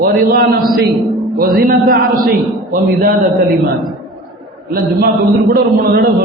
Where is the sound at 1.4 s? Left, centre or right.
Right.